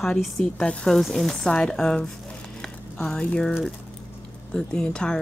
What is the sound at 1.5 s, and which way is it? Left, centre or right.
Speech, centre.